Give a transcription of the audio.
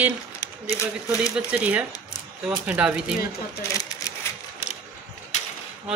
देखो अभी थोड़ी बच रही है, तो वह खिंडा भी दी मैं तो।